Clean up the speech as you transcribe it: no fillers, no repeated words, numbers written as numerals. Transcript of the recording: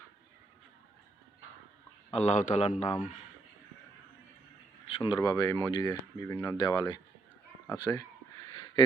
আল্লাহ তাআলার নাম সুন্দরভাবে এই মসজিদে বিভিন্ন দেওয়ালে আছে।